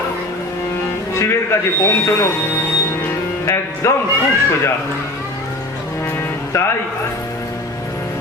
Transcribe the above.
শিবের কাছে পৌঁছানো একদম খুব সোজা। তাই।